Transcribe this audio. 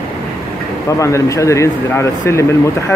طبعا اللي مش قادر ينزل على السلم المتحرك.